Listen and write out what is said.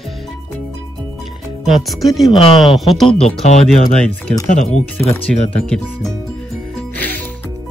まあ、作りはほとんど変わりはないですけど、ただ大きさが違うだけですね。